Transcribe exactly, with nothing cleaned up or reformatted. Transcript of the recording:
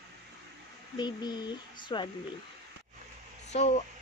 Baby swaddling. So,